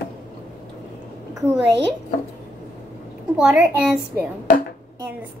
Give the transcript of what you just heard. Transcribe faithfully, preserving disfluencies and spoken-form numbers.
Kool-Aid, water, and a spoon. And this.